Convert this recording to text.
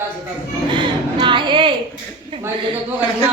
नाही. माहिती का दोघांची.